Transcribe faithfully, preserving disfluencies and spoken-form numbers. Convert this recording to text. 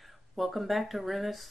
Welcome back to Renaissance.